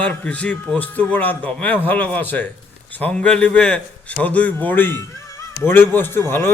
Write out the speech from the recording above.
পিসি পোস্ত বড়া দমে ভালোবাসে, সঙ্গে নিবে সদুই বড়ি, বড়ি পোস্ত ভালো।